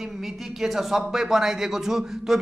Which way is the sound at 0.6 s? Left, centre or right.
Centre.